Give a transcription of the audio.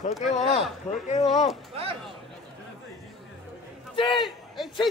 壳给我，壳给我！来，进。